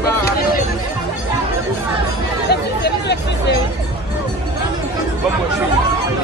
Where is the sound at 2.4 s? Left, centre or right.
Left.